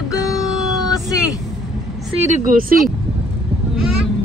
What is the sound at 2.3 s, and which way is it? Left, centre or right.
Speech, centre.